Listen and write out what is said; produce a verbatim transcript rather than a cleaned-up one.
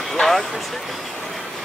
Vlog for a second?